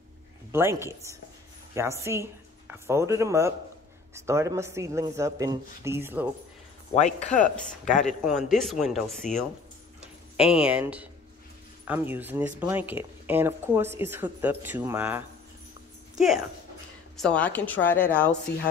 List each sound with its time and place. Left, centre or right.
0.5 s speech: centre
6.9 s speech: left
8.4 s speech: centre
10.3 s a woman's voice: centre